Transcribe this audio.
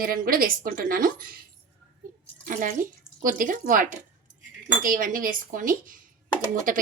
కూడా వేసుకుంటున్నాను. అలాగే కొద్దిగా వాటర్. ఇంకా ఇవన్నీ వేసుకొని ఇంకా మూత.